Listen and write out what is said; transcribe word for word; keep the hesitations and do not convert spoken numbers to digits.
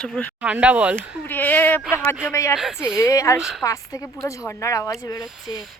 ঠান্ডা বল। পুরে পুরো হাত জমে যাচ্ছে, আর পাশ থেকে পুরো ঝর্ণার আওয়াজ বেরোচ্ছে।